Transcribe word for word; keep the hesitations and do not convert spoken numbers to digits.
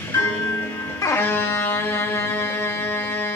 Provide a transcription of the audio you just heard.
(no speech)